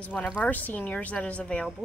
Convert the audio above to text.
Is one of our seniors that is available.